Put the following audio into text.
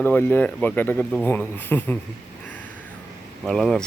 വലിയ ബക്കറ്റൊക്കെ എടുത്ത് പോകണം വെള്ളം നിറച്ച്.